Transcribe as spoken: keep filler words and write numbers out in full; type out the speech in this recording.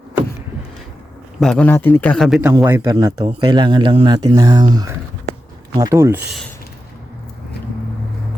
Bago natin ikakabit ang wiper na to, kailangan lang natin ng mga tools.